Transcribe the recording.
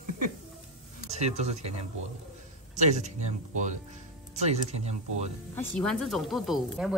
这些都是甜甜剥的，这也是甜甜剥的，这也是甜甜剥的。他喜欢这种豆豆。